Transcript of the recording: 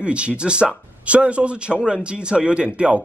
预期之上。虽然说是穷人机车有点掉。